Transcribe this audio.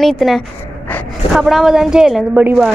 इतना है। अपना वजन झेलना तो बड़ी बात।